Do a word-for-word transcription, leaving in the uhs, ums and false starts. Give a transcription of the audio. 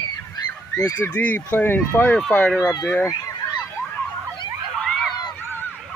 Mister D playing firefighter up there.